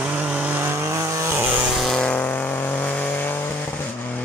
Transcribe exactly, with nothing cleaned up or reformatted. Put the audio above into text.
(no speech)